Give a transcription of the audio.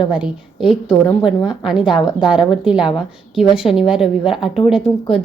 शुक्रवारी एक तोरण बनवा आणि दारावरती लावा किंवा शनिवार रविवार आठवड्यातून कधी.